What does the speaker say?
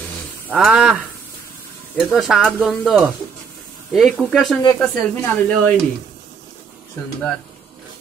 আহ, এত স্বাদ গন্ধ। এই কুকের সঙ্গে একটা সেলফি না নিলে হয়নি। সুন্দর।